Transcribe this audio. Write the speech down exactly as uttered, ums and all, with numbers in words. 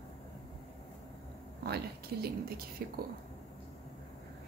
Olha que linda que ficou.